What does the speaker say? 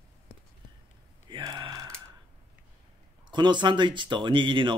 いや、このサンドイッチとおにぎりの。